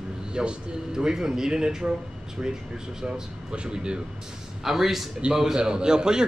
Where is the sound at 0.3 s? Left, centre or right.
Right.